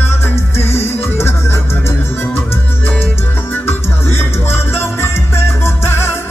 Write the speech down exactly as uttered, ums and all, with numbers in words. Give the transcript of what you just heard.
Enfim. E quando alguém perguntar.